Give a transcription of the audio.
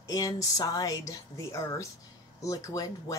inside the earth, liquid, wet.